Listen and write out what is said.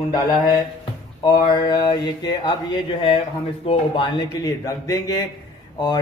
डाला है और ये कि अब ये जो है हम इसको उबालने के लिए रख देंगे। और।